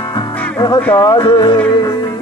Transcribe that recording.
Regardez.